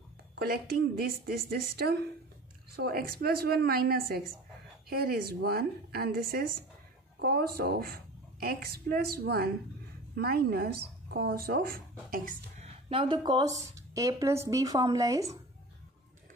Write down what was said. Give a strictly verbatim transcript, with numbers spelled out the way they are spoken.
Collecting this, this, this term. So x plus one minus x, here is one, and this is cos of x plus one minus cos of x. Now the cos A plus B formula is.